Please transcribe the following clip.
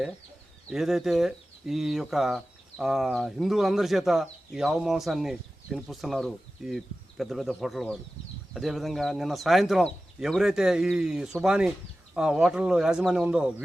ఏదైతే ఈ యొక్క హిందువులందరి చేత ఈ ఆవు మాంసాన్ని తినిపిస్తున్నారు ఈ పెద్ద పెద్ద హోటల్ వారు. అదేవిధంగా నిన్న సాయంత్రం ఎవరైతే ఈ సుబాని హోటల్లో యాజమాన్యం ఉందో.